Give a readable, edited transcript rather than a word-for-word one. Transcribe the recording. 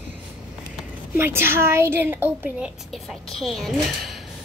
My Tide and open it if I can.